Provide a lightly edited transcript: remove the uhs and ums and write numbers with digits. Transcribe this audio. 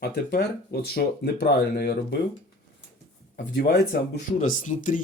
А тепер, от що неправильно я робив, а вдівається амбушура знутрі.